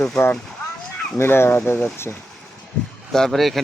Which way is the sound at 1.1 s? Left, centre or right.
Left.